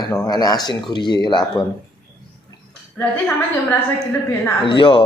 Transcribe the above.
No, enek asin gurihe lek abon. Berarti sampean yo merasa iki lebih enak. Iya.